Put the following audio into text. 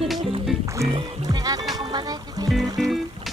May ata kong balay.